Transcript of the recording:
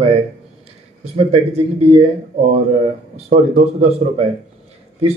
उसमें पैकेजिंग भी है और सॉरी 210 रुपये। 30।